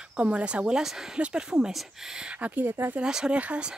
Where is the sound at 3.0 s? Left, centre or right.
Centre.